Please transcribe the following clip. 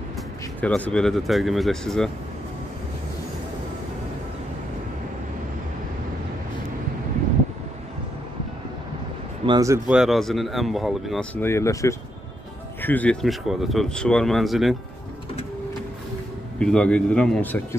Terası belə də təqdim edək sizə. Mənzil bu ərazinin ən bahalı binasında yerləşir. 270 kvadrat ölçüsü var mənzilin. Bir daha qeyd edirəm, 18.